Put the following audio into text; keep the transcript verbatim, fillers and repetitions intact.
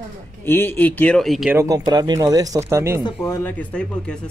Y, y quiero y quiero comprarme uno de estos también. Te puedo dar la que está ahí porque esa.